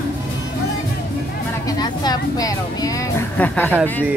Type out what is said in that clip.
Para que nazca, pero bien. Sí.